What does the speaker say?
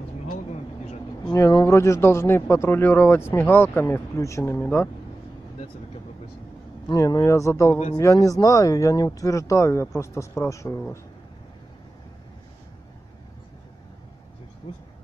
З мигалками під'їжджати? Не, ну вроде ж должны патрулировать с мигалками включенными, да? Де це таке прописано? Не, ну я задал, я не знаю, я не утверждаю, я просто спрашиваю вас. Це спосіб?